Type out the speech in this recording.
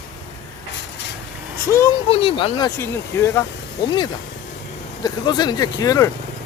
충분히 만날 수 있는 기회가 옵니다. 근데 그것은 이제 기회를